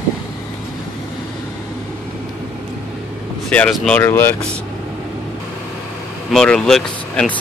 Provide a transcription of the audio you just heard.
See how this motor looks. Motor looks and